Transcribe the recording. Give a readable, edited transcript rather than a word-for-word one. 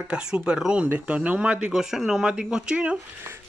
Super Run de estos neumáticos son neumáticos chinos.